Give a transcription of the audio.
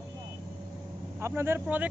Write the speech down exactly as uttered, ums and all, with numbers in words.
আপনাদের প্রজেক্ট।